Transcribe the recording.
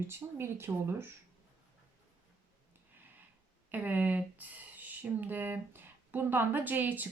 İçin 1, 2 olur. Evet. Şimdi bundan da C'yi